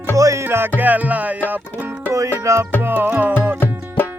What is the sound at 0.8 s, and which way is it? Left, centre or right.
Music, right.